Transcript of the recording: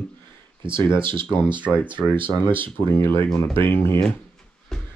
You can see that's just gone straight through. So unless you're putting your leg on a beam here,